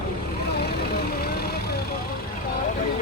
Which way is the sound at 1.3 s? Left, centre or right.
Left.